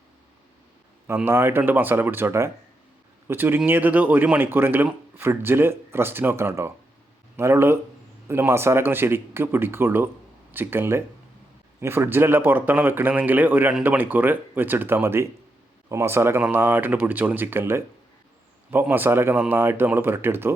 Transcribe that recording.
നന്നായിട്ടുണ്ട് മസാല പിടിച്ചോട്ടെ. അപ്പോൾ ചുരുങ്ങിയത് ഇത് 1 മണിക്കൂറെങ്കിലും ഫ്രിഡ്ജിൽ റെസ്റ്റിന് വെക്കണം കേട്ടോ. എന്നാലുള്ളൂ ഇതിന്റെ മസാല ഒക്കെ ഒന്ന് ശരിക്ക് പിടിക്കുകയുള്ളൂ ചിക്കനിൽ. ഇനി ഫ്രിഡ്ജിലല്ല പുറത്താണ് വെക്കണമെങ്കിൽ ഒരു 2 മണിക്കൂർ വെച്ചെടുത്താൽ മതി. അപ്പോൾ മസാല ഒക്കെ നന്നായിട്ടുണ്ട് പിടിച്ചോളും ചിക്കനിൽ. അപ്പോൾ മസാല ഒക്കെ നന്നായിട്ട് നമ്മൾ പുരട്ടിയെടുത്തു.